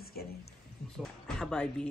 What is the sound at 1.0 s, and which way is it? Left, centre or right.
Speech, centre.